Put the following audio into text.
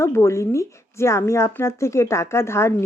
বলিনি যে আমি আপনার থেকে টাকা ধার।